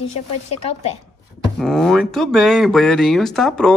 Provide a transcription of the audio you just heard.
A gente já pode secar o pé. Muito bem, o banheirinho está pronto.